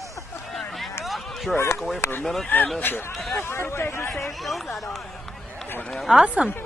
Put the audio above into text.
Sure, I look away for a minute and I miss it. What happened? Awesome.